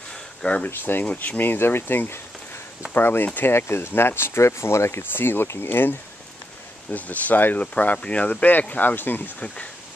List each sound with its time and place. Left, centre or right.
0.1 s a sound: centre
0.7 s speech: left
5.1 s speech: left
6.9 s speech: left